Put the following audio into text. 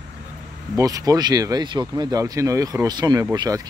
Бо супориши раиси ҳокимияти давлатии ноҳияи Хуросон мебошад.